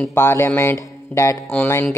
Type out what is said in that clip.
Parliament that online.